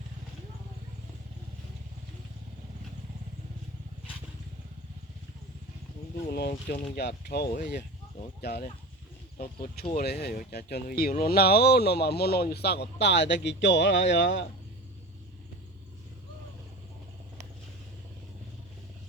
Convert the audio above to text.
Ntuj no cog ntoo yas dhau, yuav cas li, tau tua tshuaj li, yuav cas cog ntoo yas los nag no mas hmo no yus xa kom tag tag kis cog na yog.